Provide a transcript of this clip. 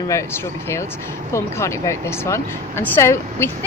Wrote Strawberry Fields. Paul McCartney wrote this one, and so we think.